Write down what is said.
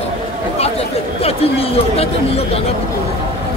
Obaakɛɛ 30 million, 30 million Ghana people.